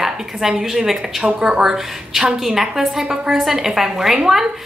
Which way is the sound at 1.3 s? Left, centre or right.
Right.